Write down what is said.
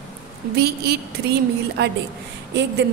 We eat 3 meal a day. एक दिन।